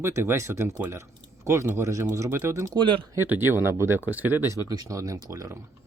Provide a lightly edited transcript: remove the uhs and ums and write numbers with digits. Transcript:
Зробити весь один колір. Кожного режиму зробити один колір, і тоді вона буде світитись виключно одним кольором.